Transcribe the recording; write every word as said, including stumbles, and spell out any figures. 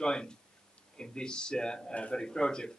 Joined in this uh, uh, very project.